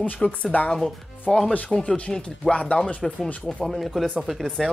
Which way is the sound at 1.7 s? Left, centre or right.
Left.